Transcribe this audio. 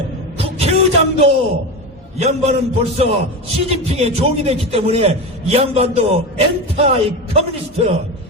국회의장도 이 양반은 벌써 시진핑의 종이 됐기 때문에 이 양반도 anti communist.